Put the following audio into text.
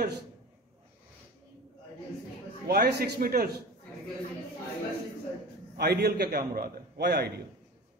Why 6 meters? Ideal का क्या मुराद है? Why ideal?